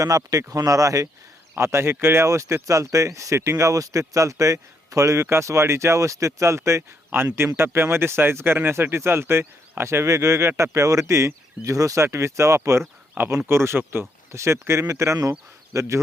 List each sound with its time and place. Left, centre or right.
0.3 s speech: right
1.5 s speech: right
11.6 s speech: right
12.0 s speech: right